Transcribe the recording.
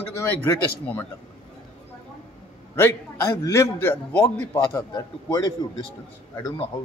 To be my greatest moment of life. Right? I have lived and walked the path of that to quite a few distance. I don't know how.